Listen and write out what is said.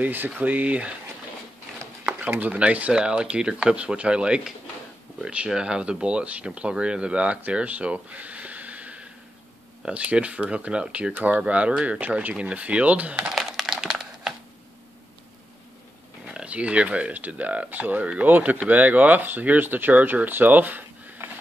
Basically, comes with a nice set of alligator clips, which I like, which have the bullets you can plug right in the back there, so that's good for hooking up to your car battery or charging in the field. It's easier if I just did that. So there we go, took the bag off. So here's the charger itself.